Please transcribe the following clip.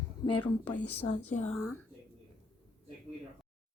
Meron pa isa dyan.